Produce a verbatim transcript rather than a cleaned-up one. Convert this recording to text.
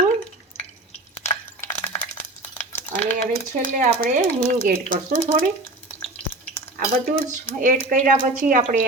અને હવે છેલ્લે આપણે હિંગ એડ કરશું થોડી. આ બધું જ એડ કર્યા પછી આપણે.